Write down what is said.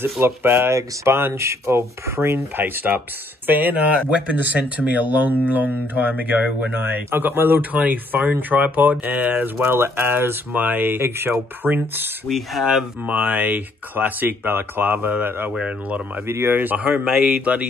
Ziploc bags, bunch of print paste ups. Fan art weapons sent to me a long, long time ago when I got my little tiny phone tripod, as well as my eggshell prints. We have my classic balaclava that I wear in a lot of my videos. My homemade bloody